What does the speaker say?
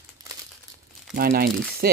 996.